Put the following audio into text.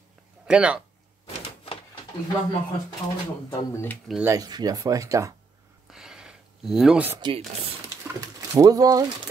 Genau. Ich mach mal kurz Pause und dann bin ich gleich wieder für euch da. Los geht's. Wo soll